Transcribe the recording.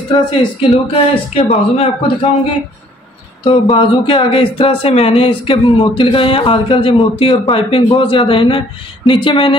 इस तरह से इसकी लुक है। इसके बाजू में आपको दिखाऊंगी तो बाजू के आगे इस तरह से मैंने इसके मोती लगाए हैं। आजकल जो मोती और पाइपिंग बहुत ज़्यादा है ना। नीचे मैंने।